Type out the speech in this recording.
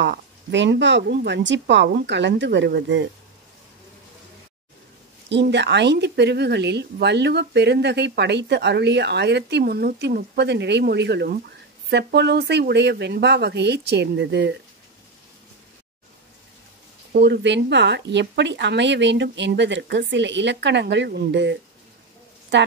வெண்பாவும் வஞ்சிப்பாவும் கலந்து வருவது. இந்த ஐந்து பிரிவுகளில் வள்ளுவப் பெருந்தகை படைத்து அருளிய 1330 நிறைமொழிகளும் செப்பலோசை உடைய வெண்பா வகையைச் சேர்ந்தது. ஒரு வெண்பா எப்படி அமைய வேண்டும் என்பதற்குச் சில இலக்கணங்கள் உண்டு.